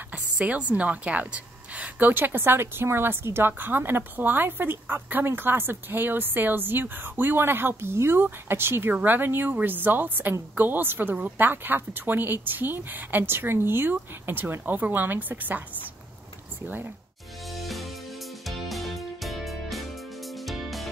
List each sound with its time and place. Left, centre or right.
0.1 s a woman's voice: centre
16.6 s a woman's voice: right
17.5 s music: centre